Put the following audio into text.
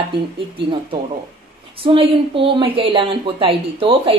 Ating itinuturo. So ngayon po, may kailangan po tayo dito.